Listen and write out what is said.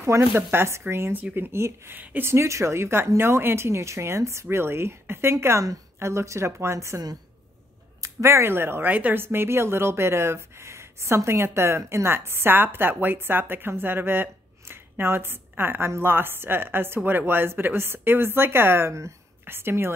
One of the best greens you can eat. It's neutral. You've got no antinutrients, really. I think I looked it up once and very little, right? There's maybe a little bit of something in that sap, that white sap that comes out of it. Now I'm lost as to what it was, but it was like a stimulant.